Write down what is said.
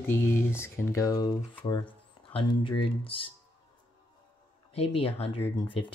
These can go for hundreds, maybe 150.